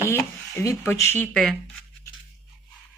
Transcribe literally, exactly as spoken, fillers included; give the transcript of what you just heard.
І відпочити.